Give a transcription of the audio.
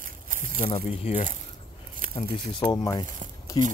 It's gonna be here, and this is all my kiwi.